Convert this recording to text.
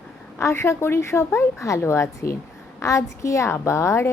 আশা করি সবাই ভালো আছেন। আজকে আবার।